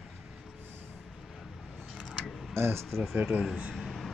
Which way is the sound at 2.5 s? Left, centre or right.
Right.